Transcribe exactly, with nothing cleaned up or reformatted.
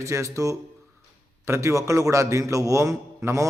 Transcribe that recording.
చేస్తూ ప్రతి ఒక్కళ్ళు కూడా దీంట్లో ఓం నమో.